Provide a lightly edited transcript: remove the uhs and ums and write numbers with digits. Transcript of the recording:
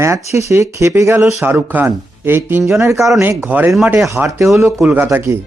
Match শেষে খেপে গেল শাহরুখ খান। এই তিনজনের কারণে ঘরের মাঠে হারতে হলো কলকাতাকে।